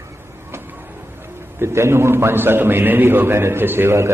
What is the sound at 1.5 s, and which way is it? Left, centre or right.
A man's voice, right.